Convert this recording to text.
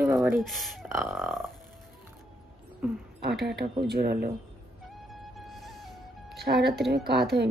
বাবারে, আটা আটা খুব জোরালো। সারা রাত্রে আমি কাত হয়নি।